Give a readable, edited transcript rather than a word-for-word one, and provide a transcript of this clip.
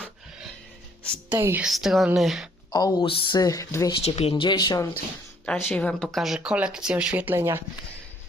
Z tej strony OUS 250. A dzisiaj wam pokażę kolekcję oświetlenia.